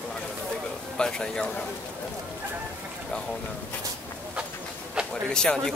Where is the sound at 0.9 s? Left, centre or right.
Centre.